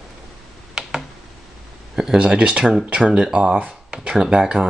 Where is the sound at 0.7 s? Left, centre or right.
Centre.